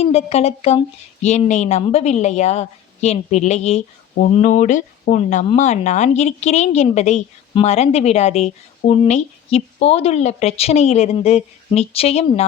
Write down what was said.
இந்த கலக்கம்? என்னை நம்பவில்லையா? என் பிள்ளையே, உன்னோடு உன் அம்மா நான் இருக்கிறேன் என்பதை மறந்து விடாதே. உன்னை இப்போதுள்ள பிரச்சனையிலிருந்து நிச்சயம்.